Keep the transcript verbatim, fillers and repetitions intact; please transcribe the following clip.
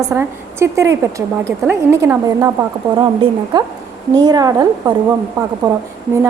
பேசுகிறேன். சித்திரை பெற்ற பாக்கியத்தில் இன்றைக்கி நம்ம என்ன பார்க்க போகிறோம் அப்படின்னாக்கா நீராடல் பருவம் பார்க்க போகிறோம். மீனா.